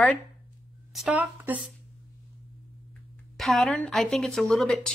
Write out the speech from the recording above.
Cardstock, this pattern. I think it's a little bit